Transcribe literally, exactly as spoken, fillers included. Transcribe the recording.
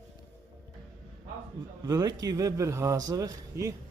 Великий вибір газових і.